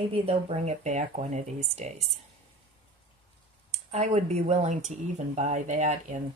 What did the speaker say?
Maybe they'll bring it back one of these days. I would be willing to even buy that in